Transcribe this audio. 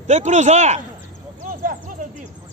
Tem que cruzar! Cruza, cruza, Diego.